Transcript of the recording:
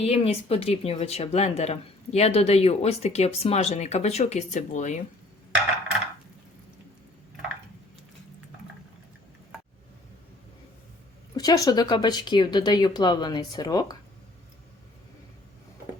Ємність подрібнювача блендера я додаю ось такий обсмажений кабачок із цибулею. У чашу до кабачків додаю плавлений сирок.